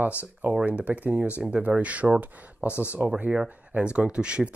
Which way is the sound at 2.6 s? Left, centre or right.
Left.